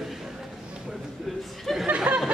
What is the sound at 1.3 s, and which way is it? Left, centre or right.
Speech, centre.